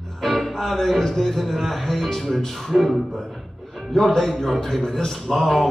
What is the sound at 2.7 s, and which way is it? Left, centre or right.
Speech, centre.